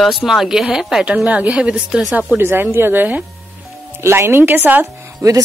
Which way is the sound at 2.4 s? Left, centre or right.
Right.